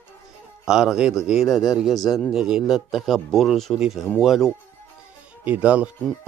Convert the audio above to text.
Ar ɣid ɣilad argaz-an lli ɣ illa ttakabur ur sul ifhem walu. Iḍaleb-tn.